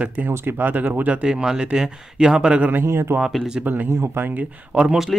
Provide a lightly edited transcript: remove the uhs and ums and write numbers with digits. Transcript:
सकते हैं। उसके बाद अगर हो जाते हैं, मान लेते हैं यहाँ पर अगर नहीं है तो आप एलिजिबल नहीं हो पाएंगे। और मोस्टली।